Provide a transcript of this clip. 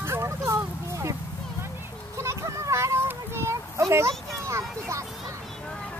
I want to go over there. Can I come right over there? Okay. I'm looking up to that side.